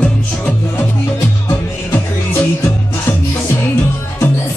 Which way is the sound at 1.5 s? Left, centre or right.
Left.